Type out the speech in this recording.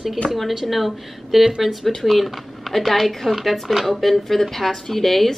In case you wanted to know the difference between a Diet Coke that's been open for the past few days.